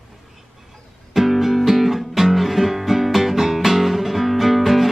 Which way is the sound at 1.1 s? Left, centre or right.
Centre.